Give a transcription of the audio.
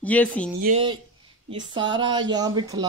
ये सीन, ये सारा यहाँ पे।